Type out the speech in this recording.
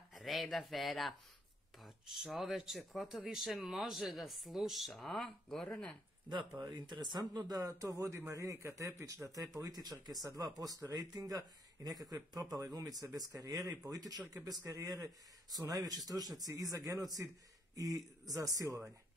Red afera. Pa čoveče, ko to više može da sluša, a, Gorane? Da, pa interesantno da to vodi Marinika Tepić, da te političarke sa 2% rejtinga i nekakve propale glumice bez karijere i političarke bez karijere su najveći stručnjaci i za genocid i za silovanje.